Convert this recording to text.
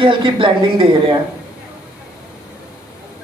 हल्की ब्लेंडिंग दे रहे हैं।